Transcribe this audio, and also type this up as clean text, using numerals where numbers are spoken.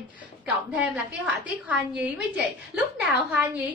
Cộng thêm là cái họa tiết hoa nhí mấy chị. Lúc nào hoa nhí.